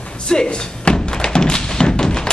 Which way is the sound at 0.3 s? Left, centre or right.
Left.